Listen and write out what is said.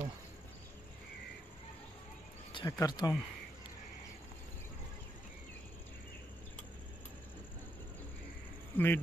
Check करता हूँ। Meet.